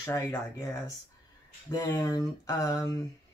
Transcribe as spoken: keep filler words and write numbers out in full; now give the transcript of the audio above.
Shade, I guess. Then, um,